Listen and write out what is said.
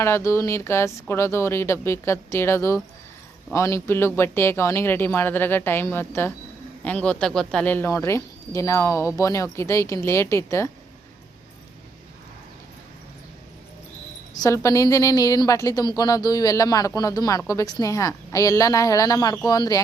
ಮಾಡೋದು, ನೀರು ಕಾಸು ಕೊಡೋದು, ಅವ್ರಿಗೆ ಡಬ್ಬಿ ಕಟ್ಟಿಡೋದು, ಅವ್ನಿಗೆ ಪಿಲ್ಲುಗೆ ಬಟ್ಟೆ ಹಾಕಿ ಅವ್ನಿಗೆ ರೆಡಿ ಮಾಡೋದ್ರಾಗ ಟೈಮ್ ಇವತ್ತು ಹೆಂಗೆ ಗೊತ್ತಾಗಲಿಲ್ಲ ನೋಡಿರಿ. ದಿನ ಒಬ್ಬನೇ ಹೋಗಿದ್ದೆ, ಈಕಿಂದ ಲೇಟ್ ಇತ್ತು. ಸ್ವಲ್ಪ ನಿಂದಿನೇ ನೀರಿನ ಬಾಟ್ಲಿ ತುಂಬ್ಕೊಳೋದು ಇವೆಲ್ಲ ಮಾಡ್ಕೊಳೋದು ಮಾಡ್ಕೋಬೇಕು ಸ್ನೇಹ. ಎಲ್ಲ ನಾ ಹೇಳೋಣ ಮಾಡ್ಕೊ ಅಂದ್ರೆ.